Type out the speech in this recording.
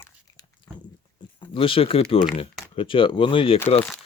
Лише кріпежні. Хоча вони якраз.